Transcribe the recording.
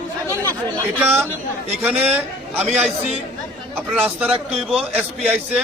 এটা এখানে আমি আইছি, আপনার রাস্তা রাখতে হইব, এসপি আইছে।